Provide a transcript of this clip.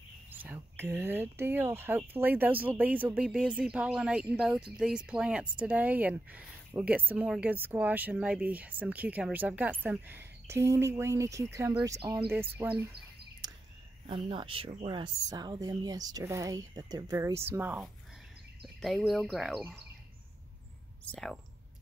So good deal. Hopefully those little bees will be busy pollinating both of these plants today, and we'll get some more good squash and maybe some cucumbers. I've got some teeny weeny cucumbers on this one. I'm not sure where I saw them yesterday, but they're very small, but they will grow. So.